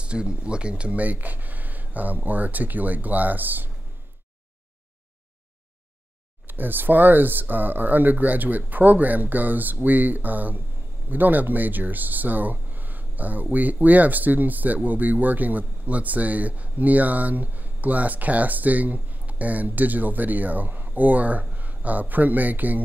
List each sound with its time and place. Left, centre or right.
0.0 s speech: right
6.4 s speech: right